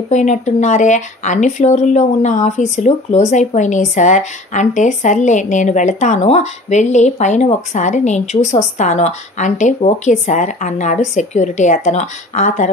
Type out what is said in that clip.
అయిపోయినట్టున్నారే, అన్ని ఫ్లోరుల్లో ఉన్న ఆఫీసులు క్లోజ్ అయిపోయినాయి సార్ అంటే, సర్లే నేను వెళతాను, వెళ్ళి పైన ఒకసారి నేను చూసొస్తాను అంటే, ఓకే సార్ అన్నాడు సెక్యూరిటీ అతను. ఆ తర్వాత.